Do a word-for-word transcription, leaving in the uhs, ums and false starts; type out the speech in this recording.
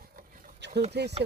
Çikolatayı.